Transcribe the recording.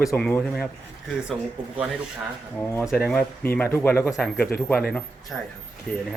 ไปส่งหนูใช่ไหมครับ คือส่งอุปกรณ์ให้ลูกค้าครับ อ๋อแสดงว่ามีมาทุกวันแล้วก็สั่งเกือบจะทุกวันเลยเนาะ ใช่ครับ โอเคนะครับ